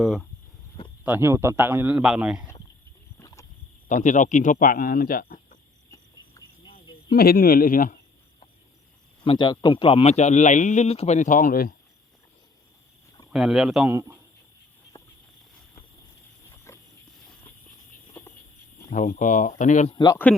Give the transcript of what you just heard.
อ ตอนหิ้วตอนตักมันลำบากหน่อย ตอนที่เรากินเข้าปากนะมันจะ ไม่เห็นเหนื่อยเลยสินะ มันจะกลมกล่อมมันจะไหลลึกๆเข้าไปในท้องเลย เพราะฉะนั้นแล้วเราต้อง ครับผมก็ตอนนี้ก็เลาะขึ้น